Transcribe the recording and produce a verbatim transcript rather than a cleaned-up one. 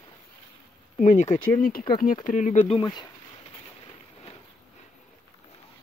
Мы не кочевники, как некоторые любят думать.